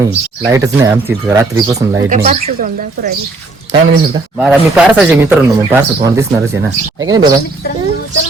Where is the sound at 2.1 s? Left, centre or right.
Right.